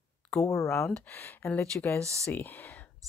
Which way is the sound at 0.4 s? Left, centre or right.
Left.